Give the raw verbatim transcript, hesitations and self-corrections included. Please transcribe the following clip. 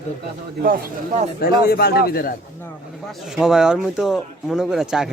তাহলে ওই যে বালতির ভিতরে রাখ। সবাই ওর মতো মনে করে চা।